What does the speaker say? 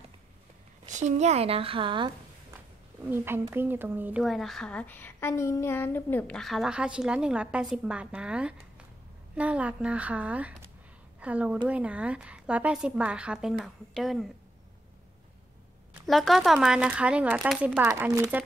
ชิ้นใหญ่นะคะ มีแพนกวินอยู่ตรงนี้ด้วยนะคะ อันนี้เนื้อหนึบๆนะคะ ราคาชิ้นละ 180 บาทนะ น่ารักนะคะ slow ด้วยนะ 180 บาทค่ะ เป็นหมาพุดเดิ้ล แล้วก็ต่อมานะคะ 180 บาท อันนี้จะ